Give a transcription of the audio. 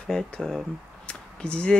Fait, qui disait.